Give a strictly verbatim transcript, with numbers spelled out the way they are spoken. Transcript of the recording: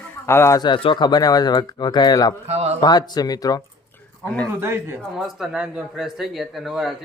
હાલો, આ છે ચોખા બનાવ્યા છે, વઘ- વઘારેલા ભાત છે મિત્રો. અમૂલનું દહીં છે. મસ્ત નાઈન ધોઈને ફ્રેશ થઈ ગયા, અત્યારે નવરા.